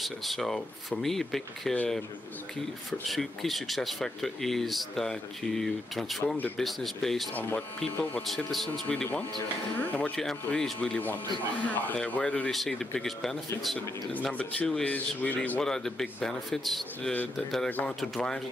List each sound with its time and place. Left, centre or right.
0.0 s speech: centre
2.9 s speech: centre
7.3 s speech: left
8.5 s speech: centre
8.8 s speech: centre
12.4 s speech: centre
14.2 s speech: centre
15.6 s speech: centre